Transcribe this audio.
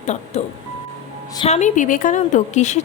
তত্ত্ব। স্বামী বিবেকানন্দ কিসের